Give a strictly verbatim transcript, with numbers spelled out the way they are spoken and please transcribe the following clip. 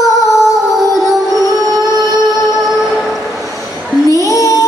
போதும்.